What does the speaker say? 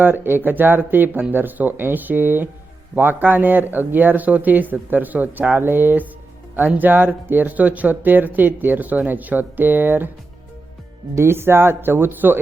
1000થી 1580, Wankaner 1100થી 1740, Anjar 1376થી 1376, Deesa 1400.